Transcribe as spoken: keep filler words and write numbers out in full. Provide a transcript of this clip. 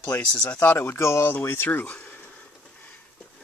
Places. I thought it would go all the way through.